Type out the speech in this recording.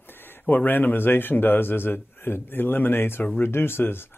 What randomization does is it eliminates or reduces